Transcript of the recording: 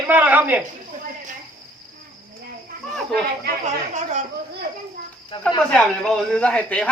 มาแล้วครับเนี่ย ข้ามาแซ่บเลยบอกซื้อให้เตะ